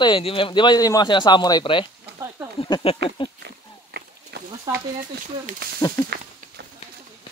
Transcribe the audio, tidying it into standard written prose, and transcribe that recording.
Eh, di ba yung mga sinasamurai, pre? Di ba sa atin ito square eh.